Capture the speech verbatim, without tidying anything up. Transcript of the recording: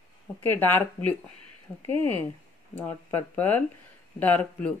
Okay, dark blue. Okay, not purple, dark blue.